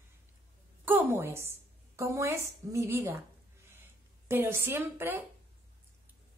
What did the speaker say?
¿Cómo es? ¿Cómo es mi vida? Pero siempre.